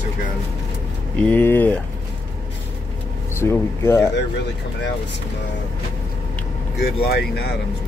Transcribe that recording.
Still got it. Yeah. See what we got. Yeah, they're really coming out with some good lighting items.